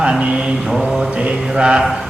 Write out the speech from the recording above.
มณีโชติระ